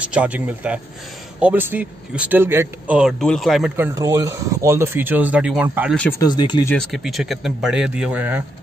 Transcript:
Charging मिलता है। Obviously you still get dual climate control, all the features that you want. Paddle shifters देख लीजिए, इसके पीछे कितने बड़े दिए हुए हैं।